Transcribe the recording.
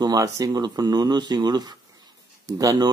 कुमार सिंह उर्फ नूनू सिंह उर्फ गनो।